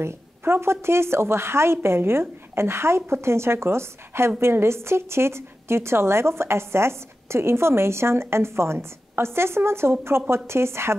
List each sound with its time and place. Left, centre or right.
0.0 s a woman's voice: right